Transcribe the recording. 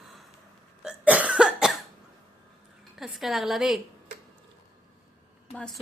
ठसका लागला रे.